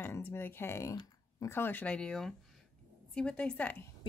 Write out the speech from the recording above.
And be like, hey, what color should I do? See what they say.